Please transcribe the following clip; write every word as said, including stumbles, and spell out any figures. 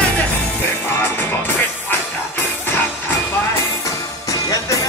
Prepara tu espalda, Satanás.